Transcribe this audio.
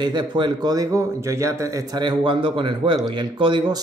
Después el código, yo ya estaré jugando con el juego y el código.